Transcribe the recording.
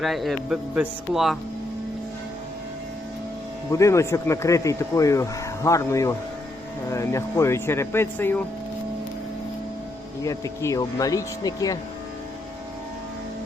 Без скла. Будиночок накритий такою гарною м'якою черепицею. Є такі обналічники.